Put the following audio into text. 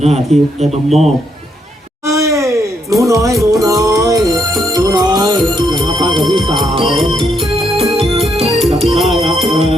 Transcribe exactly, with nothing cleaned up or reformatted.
หน้าที่ได้มามอบ หนูน้อยหนูน้อยหนูน้อยนะครับป้ากับพี่สาว จะได้อะไร